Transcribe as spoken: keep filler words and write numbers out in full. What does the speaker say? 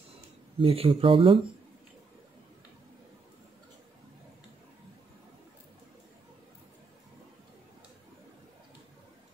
Making problem.